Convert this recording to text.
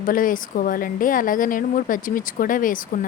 వేసుకోవాలండి. అలాగే నేను 3 పచ్చిమిర్చి కూడా వేసుకున్నాను.